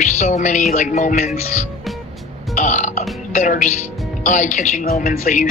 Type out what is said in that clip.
So many like moments that are just eye-catching moments that you